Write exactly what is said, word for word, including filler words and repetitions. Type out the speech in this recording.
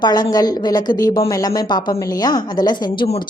பழங்கள், விளக்கு, தீபம் எல்லாமே பார்ப்போம் இல்லையா? அதெல்லாம் செஞ்சு முடிச்சு.